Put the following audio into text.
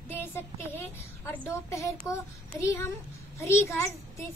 दे सकते हैं और दोपहर को हरी घास दे।